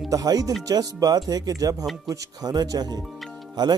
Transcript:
इंतहाई दिलचस्प बात है कि जब हम कुछ खाना चाहें, हालांकि।